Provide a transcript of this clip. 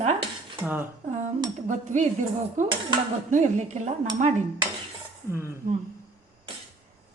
ಮತ್ತು ಗೊತ್ತು ಭೀ ಇದ್ದಿರ್ಬೇಕು, ಇಲ್ಲ ಗೊತ್ತೂ ಇರಲಿಕ್ಕಿಲ್ಲ. ನಾ ಮಾಡೀನಿ. ಹ್ಞೂ.